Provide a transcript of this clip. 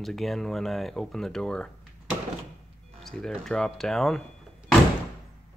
Again when I open the door. See there, drop down.